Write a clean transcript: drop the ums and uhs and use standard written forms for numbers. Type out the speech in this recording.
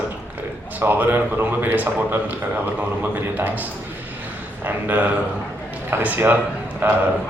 இருக்காரு. ஸோ அவரும் எனக்கு ரொம்ப பெரிய சப்போர்ட்டாக இருந்திருக்காரு. அவருக்கும் ரொம்ப பெரிய thanks. And கடைசியாக.